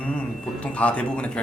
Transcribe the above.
보통 다 대부분의.